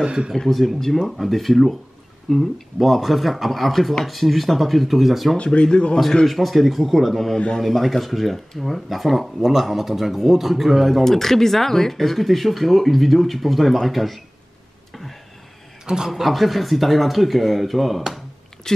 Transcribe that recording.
À te proposer, moi. Dis-moi. Un défi lourd. Bon, après, frère, après, il faudra que tu signes juste un papier d'autorisation. Tu les deux grands. Parce que je pense qu'il y a des crocos là dans les marécages que j'ai. Ouais. La fois, wallah, on a entendu un gros truc dans l'eau. Très bizarre, oui. Est-ce que t'es chaud, frérot, une vidéo où tu plonges dans les marécages? Contre quoi? Après, frère, si t'arrive un truc, tu vois. Tu